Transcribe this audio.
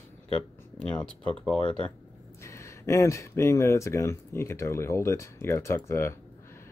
Got, you know, it's a Pokeball right there. And being that it's a gun, you can totally hold it. You got to tuck the